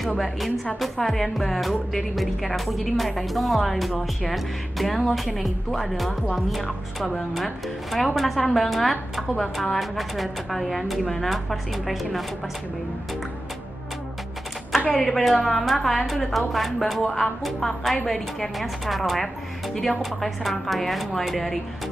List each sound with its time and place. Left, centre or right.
0.7 s a woman's voice: centre
7.3 s a woman's voice: centre
14.8 s a woman's voice: left
15.0 s a woman's voice: centre